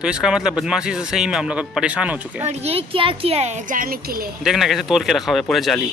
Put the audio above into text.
तो इसका मतलब बदमाशी से सही में हम लोग अब परेशान हो चुके हैं। और ये क्या किया है जाने के लिए? देखना कैसे तोड़ के रखा हुआ है पूरा जाली।